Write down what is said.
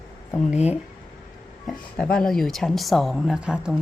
ตรงนี้ แต่ว่าเราอยู่ชั้น2นะคะ ตรง